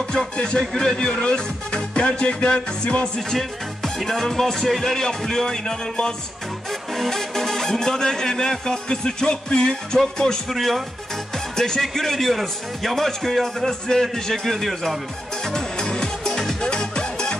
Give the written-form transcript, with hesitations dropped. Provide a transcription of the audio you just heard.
Çok teşekkür ediyoruz. Gerçekten Sivas için inanılmaz şeyler yapılıyor, inanılmaz. Bunda da emeğe katkısı çok büyük, çok koşturuyor. Teşekkür ediyoruz. Yamaçköy adına size teşekkür ediyoruz abi.